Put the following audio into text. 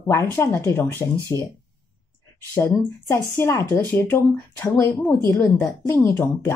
完善了这种神学。神在希腊哲学中成为目的论的另一种表。